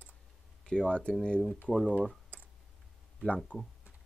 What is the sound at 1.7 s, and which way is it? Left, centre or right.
Speech, centre.